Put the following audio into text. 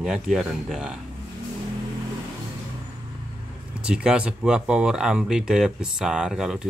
Dia rendah. Jika sebuah power ampli daya besar kalau di